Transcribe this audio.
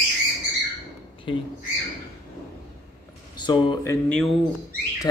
Okay, so a new